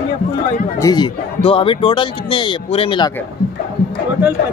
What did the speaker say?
ये full white वाले। जी जी। तो अभी टोटल कितने हैं ये पूरे मिलाकर? टोटल।